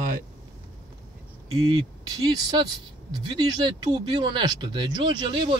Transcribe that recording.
I ti sad vidiš da je tu bilo nešto, da je Đorđe Lebović.